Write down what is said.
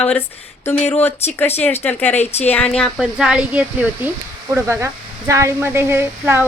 Flowers तुम्ही रोजची कशी हेअरस्टाईल करायची. आणि आपण जाळी घेतली होती, पुढं बघा, जाळीमध्ये हे फ्लावर.